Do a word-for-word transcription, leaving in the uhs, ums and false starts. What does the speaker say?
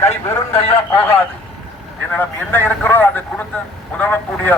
கை வெறும் கையா போகாது. என்னிடம் என்ன இருக்கிறதோ அதை கொடுத்து உதவக்கூடிய.